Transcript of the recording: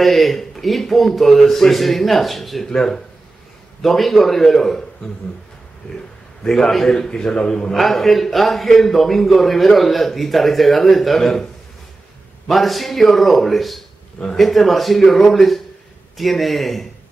Y punto, después ser Ignacio. Sí. Claro. Domingo Riverol. De Gardel, que ya lo vimos. Ángel Domingo Riverol, guitarrista de Gardel también. Claro. Marcilio Robles. Ajá. Este Marcilio Robles tiene